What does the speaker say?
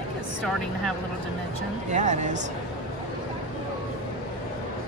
It's starting to have a little dimension. Yeah, it is.